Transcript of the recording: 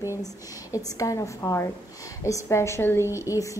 Philippines, it's kind of hard, especially if